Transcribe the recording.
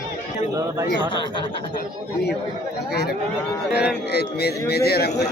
মেজে।